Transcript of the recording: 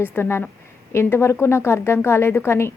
చేస్తున్నాను. ఇంతవరకు నాకు అర్థం కాలేదు, కానీ.